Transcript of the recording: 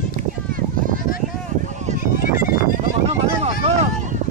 Nochmal, nochmal, nochmal, komm!